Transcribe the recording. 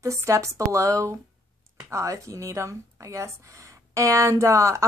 the steps below if you need them, I guess. And